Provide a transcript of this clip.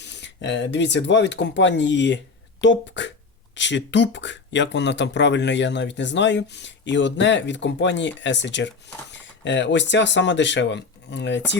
Дивіться, два від компанії Topk чи Тупк, як вона там правильно, я навіть не знаю. І одне від компанії Essager. Ось ця сама дешева. Ці